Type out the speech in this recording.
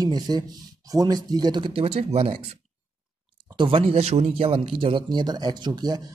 में से 4 में से 3 गए तो कितने बचे 1x। तो 1 इधर शो नहीं किया, 1 की जरूरत नहीं है, इधर x show किया।